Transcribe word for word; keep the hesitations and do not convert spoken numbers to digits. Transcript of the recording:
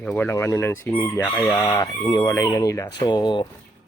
Walang ano ng similya, kaya iniwalay na nila. So